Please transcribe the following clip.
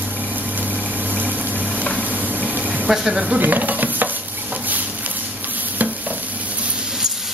Queste verdurine.